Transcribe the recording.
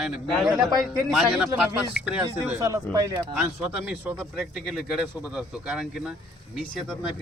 नाही, नाही, यायला पाहिजे. त्यांनी सांगितलं ना, माझे ना पाच पाच स्प्रे 20 असते. दिवसालाच पाहिले आपण. आणि स्वतः मी स्वतः प्रॅक्टिकली गड्यासोबत असतो, कारण की ना मी शेतात नाही.